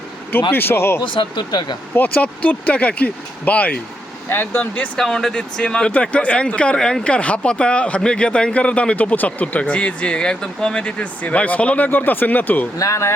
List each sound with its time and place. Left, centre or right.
0.3 s speech: left
1.4 s speech: left
2.0 s speech: left
4.3 s speech: left
4.9 s speech: centre; by 12.6 s left
12.7 s speech: left